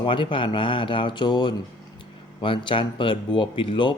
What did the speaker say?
วันที่ผ่านมาดาวโจนส์ วันจันทร์เปิดบวกปิดลบ